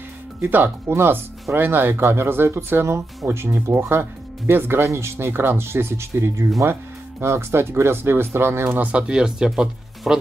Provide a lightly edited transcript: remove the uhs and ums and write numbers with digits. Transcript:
Итак, у нас тройная камера за эту цену, очень неплохо. Безграничный экран 6,4 дюйма. Кстати говоря, с левой стороны у нас отверстие под